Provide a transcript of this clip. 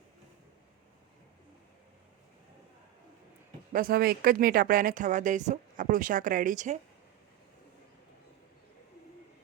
બસ હવે એક જ મિનિટ આપણે આને થવા દઈશું. આપણું શાક રેડી છે.